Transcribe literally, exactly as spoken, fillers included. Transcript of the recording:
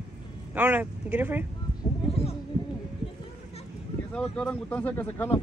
I wanna get it for you. ¿Quién sabe qué orangután sea que se cala?